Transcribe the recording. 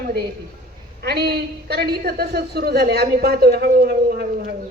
मध्ये येते. आणि कारण इथं तसंच सुरू झालंय, आम्ही पाहतोय हळूहळू हळूहळू.